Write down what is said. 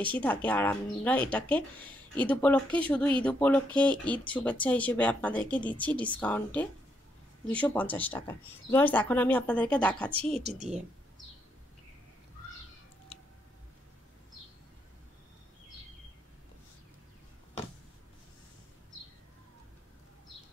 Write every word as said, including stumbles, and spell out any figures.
বেশি থাকে। আর আমরা এটাকে ঈদ উপলক্ষে, শুধু ঈদ উপলক্ষে ঈদ শুভেচ্ছা হিসেবে আপনাদেরকে দিচ্ছি ডিসকাউন্টে দুশো পঞ্চাশ টাকা। ভিউয়ার্স, এখন আমি আপনাদেরকে দেখাচ্ছি এটি দিয়ে।